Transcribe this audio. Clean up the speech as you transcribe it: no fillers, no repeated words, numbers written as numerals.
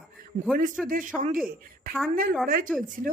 ঘনিষ্ঠদের সঙ্গে ঠান্ডা লড়াই চলছিল।